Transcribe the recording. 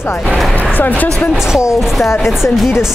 So I've just been told that it's indeed a